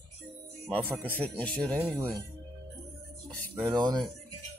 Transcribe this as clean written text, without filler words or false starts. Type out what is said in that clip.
Motherfuckers hitting the shit anyway. Spit on it.